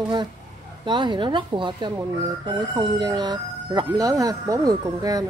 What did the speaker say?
Ha. Đó thì nó rất phù hợp cho mình trong cái không gian rộng lớn ha, bốn người cùng ra.